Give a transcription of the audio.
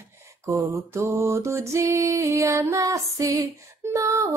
Como todo dia nasce.